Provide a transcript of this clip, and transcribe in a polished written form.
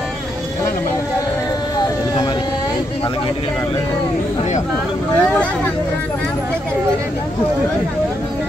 ఎందుకో మరి వాళ్ళకి ఏంటి పర్లేదు.